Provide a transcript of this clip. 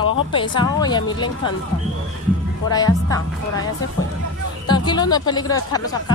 Trabajo pesado y a mí le encanta. Por allá está, por allá se fue. Tranquilo, no hay peligro de Carlos acá.